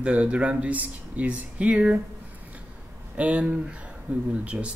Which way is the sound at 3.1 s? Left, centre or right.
Centre.